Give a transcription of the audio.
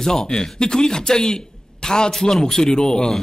예. 근데 그분이 갑자기 다 죽어가는 목소리로.